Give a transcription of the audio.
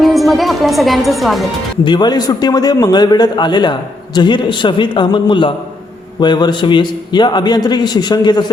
न्यूजमध्ये आपल्या सगळ्यांचं स्वागत. दिवाळी सुट्टीमध्ये मंगळवेढ्यात आलेल्या जहीर शफीद अहमद मुल्ला, वय वर्ष 20, या अभियांत्रिकी शिक्षण घेत असलेल्या.